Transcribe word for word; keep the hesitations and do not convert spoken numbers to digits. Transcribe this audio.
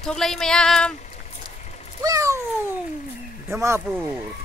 ꯊꯣꯛꯂꯛꯏ ꯃꯌꯥꯝ। ꯙꯤꯃꯥꯄꯨꯔ।